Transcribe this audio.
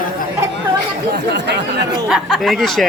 Thank you, Chef.